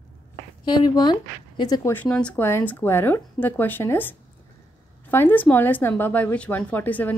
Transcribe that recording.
Hey everyone, here's a question on square and square root. The question is, find the smallest number by which 147